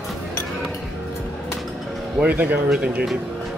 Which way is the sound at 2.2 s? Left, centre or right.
Right.